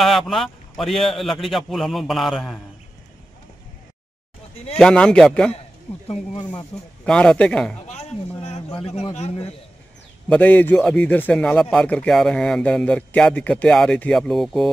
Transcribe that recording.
है अपना, और ये लकड़ी का पुल हम लोग बना रहे हैं। क्या नाम क्या आपका? उत्तम कुमार महतो। कहाँ रहते कहाँ? मैं बालीगुमा भीमनगर। बताइए, जो अभी इधर से नाला पार करके आ रहे हैं अंदर अंदर, क्या दिक्कतें आ रही थी आप लोगों को?